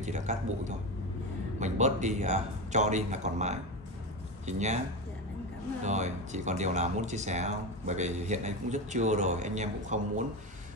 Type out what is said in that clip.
Chỉ là cát bụi thôi. Mình bớt đi, cho đi là còn mãi chị nhá. Dạ, em cảm ơn. Rồi, chị còn điều nào muốn chia sẻ không? Bởi vì hiện nay cũng rất trưa rồi, anh em cũng không muốn.